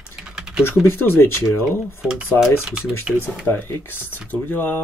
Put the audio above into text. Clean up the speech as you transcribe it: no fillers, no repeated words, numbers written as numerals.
Trošku bych to zvětšil, font size, zkusíme 40 px, co to udělá?